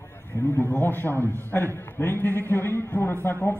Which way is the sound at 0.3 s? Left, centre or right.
Left.